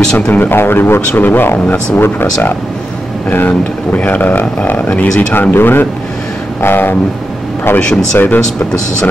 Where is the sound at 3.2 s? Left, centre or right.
Left.